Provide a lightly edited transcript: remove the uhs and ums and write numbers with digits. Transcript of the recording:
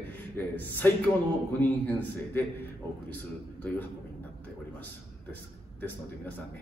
最強の5人編成でお送りするという運びになっております。ですので皆さんね。